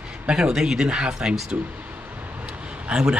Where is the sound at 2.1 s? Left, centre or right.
Right.